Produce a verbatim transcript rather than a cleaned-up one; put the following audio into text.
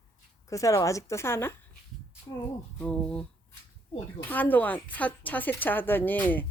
그 사람 아직도 사나? 그럼. 어. 어디가? 한동안 사, 차 세차 하더니.